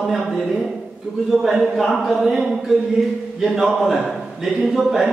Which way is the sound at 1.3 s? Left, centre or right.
Centre.